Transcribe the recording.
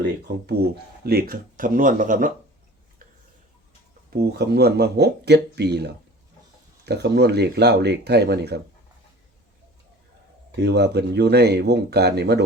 เลขของปู่เลขคำนวณเนาะครับเนาะ ปู่คำนวณมา6-7 ปีแล้ว ถ้าคำนวณเลขเล่าวเลขไทยมานี่ครับ ถือว่าเพิ่นอยู่ในวงการนี่มาโด